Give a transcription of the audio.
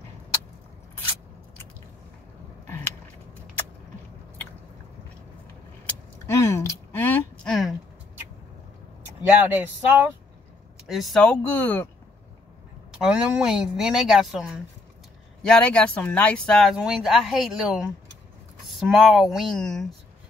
You all, that sauce is so good on them wings. Then they got some, you all, they got some nice size wings. I hate little small wings.